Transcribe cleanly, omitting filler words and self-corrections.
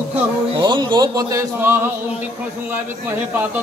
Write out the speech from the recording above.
ওম গোপতে স্বাহা। ওম তীক্ষ্ণ শৃঙ্গায় বিদ্মহে পাদ।